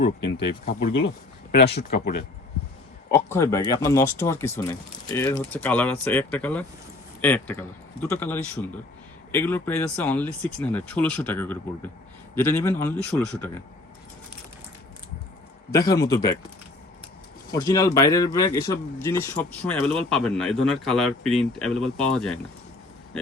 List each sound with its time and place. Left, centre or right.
0.0 s speech: left
3.2 s speech: centre
15.9 s speech: centre
17.5 s speech: centre